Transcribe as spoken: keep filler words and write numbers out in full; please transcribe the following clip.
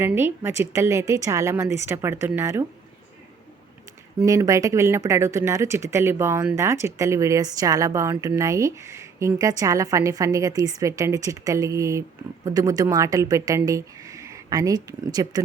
చూడండి, మా చిట్టల్ని అయితే చాలామంది ఇష్టపడుతున్నారు. నేను బయటకు వెళ్ళినప్పుడు అడుగుతున్నారు, చిట్టితల్లి బాగుందా, చిట్టితల్లి వీడియోస్ చాలా బాగుంటున్నాయి, ఇంకా చాలా ఫన్నీ ఫన్నీగా తీసి పెట్టండి, చిట్టితల్లికి ముద్దు ముద్దు మాటలు పెట్టండి అని చెప్తున్నారు.